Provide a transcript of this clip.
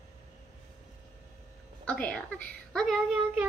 Okay.